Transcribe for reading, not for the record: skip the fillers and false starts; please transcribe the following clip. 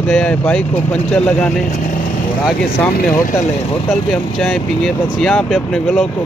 गया है बाइक को पंचर लगाने और आगे सामने होटल है, होटल पे हम चाय पियेंगे। बस यहाँ पे अपने व्लॉग को।